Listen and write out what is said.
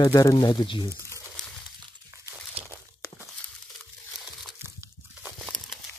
دار لنا هذا الجهاز.